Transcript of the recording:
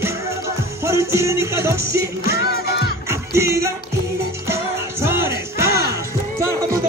허를 찌르니까 넋이 앞뒤가 잘했다. 자, 한 번 더.